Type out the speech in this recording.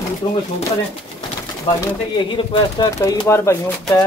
कबूतरों को शौक करें। भाइयों से यही रिक्वेस्ट है, कई बार भाइयों का।